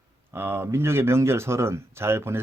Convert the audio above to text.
민족의 명절 설은 잘 보내셨.